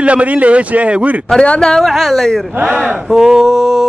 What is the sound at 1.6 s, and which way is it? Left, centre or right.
Speech, centre.